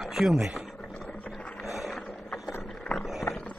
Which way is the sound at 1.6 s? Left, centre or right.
Centre.